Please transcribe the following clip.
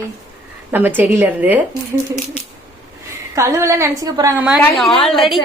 நம்ம செடியில இருந்து. கழுவுல நினைச்சுக்க போறாங்கம்மா. நீங்க ஆல்ரெடி.